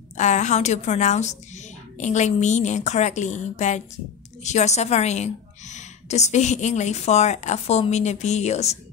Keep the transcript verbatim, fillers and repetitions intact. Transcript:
uh, how to pronounce English meaning correctly, but you are suffering to speak English for a four minute videos.